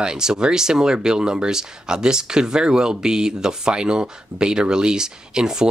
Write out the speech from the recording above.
So very similar build numbers. This could very well be the final beta release in full.